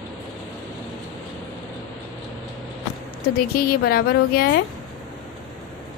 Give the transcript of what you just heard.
तो देखिए ये बराबर हो गया है।